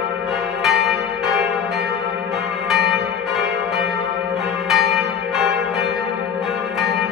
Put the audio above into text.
(no speech)